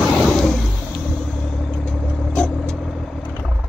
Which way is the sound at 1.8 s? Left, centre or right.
Left.